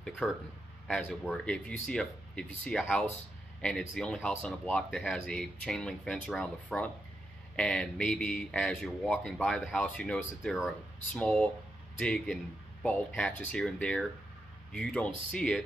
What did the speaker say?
the curtain, as it were. If you see a house and it's the only house on the block that has a chain link fence around the front, and maybe as you're walking by the house, you notice that there are small dig and bald patches here and there, you don't see it.